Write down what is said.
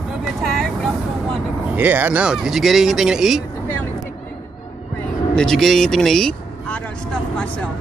A little bit tired, but I'm doing wonderful. Yeah, I know. Did you get anything to eat? The family picnic is doing great. Did you get anything to eat? I done stuffed myself.